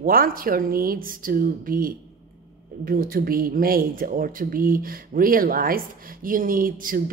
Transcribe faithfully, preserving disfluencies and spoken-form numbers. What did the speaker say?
Want your needs to be to be made or to be realized, you need to